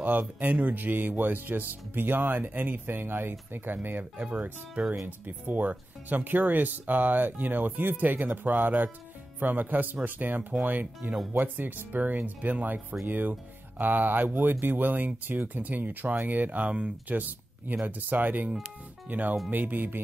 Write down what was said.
Of energy was just beyond anything I think I may have ever experienced before. So I'm curious, you know, if you've taken the product from a customer standpoint, you know, what's the experience been like for you? I would be willing to continue trying it. I'm just, you know, deciding, you know, maybe being